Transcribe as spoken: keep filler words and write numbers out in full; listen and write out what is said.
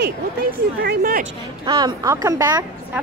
Well, thank you very much. Um, I'll come back.